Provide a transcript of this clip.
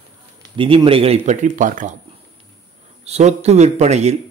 விதிமுறைகளை பற்றி பார்க்கலாம். சொத்து விற்பனையில்